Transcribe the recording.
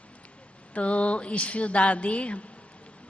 तो ईशु दादी।